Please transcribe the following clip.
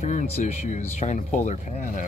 Interference issues trying to pull their pan out.